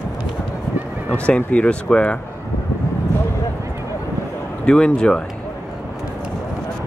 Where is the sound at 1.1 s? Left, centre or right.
Centre.